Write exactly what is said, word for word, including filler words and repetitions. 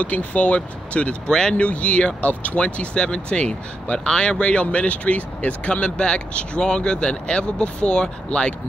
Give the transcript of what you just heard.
Looking forward to this brand new year of twenty seventeen. But I Am Radio Ministries is coming back stronger than ever before, like